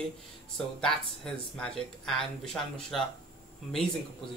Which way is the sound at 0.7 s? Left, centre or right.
Centre.